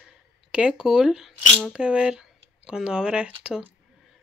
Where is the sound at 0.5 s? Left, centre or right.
Centre.